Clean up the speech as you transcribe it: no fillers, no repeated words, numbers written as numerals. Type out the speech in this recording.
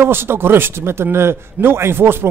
Was het ook rust met een 0-1 voorsprong.